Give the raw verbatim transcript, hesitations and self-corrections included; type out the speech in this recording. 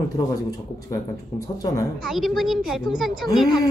틀어가지고 젖꼭지가 약간 조금 섰잖아요. 바이빔보님 별풍선 천 개.